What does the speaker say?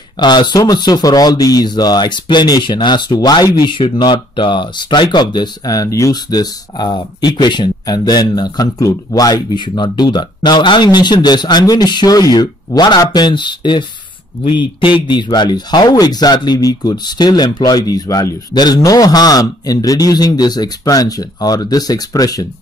So much so for all these explanation as to why we should not strike off this and use this equation and then conclude why we should not do that. Now, having mentioned this, I'm going to show you what happens if we take these values, how exactly we could still employ these values. There is no harm in reducing this expansion or this expression.